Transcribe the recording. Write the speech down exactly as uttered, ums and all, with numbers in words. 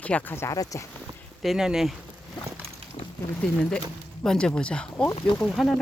기약하자. 알았지? 내년에 이것도 있는데 만져보자. 어? 요거 하나는.